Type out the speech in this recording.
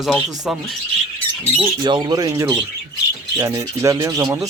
Altı ıslanmış. Şimdi bu yavrulara engel olur. Yani ilerleyen zamanda.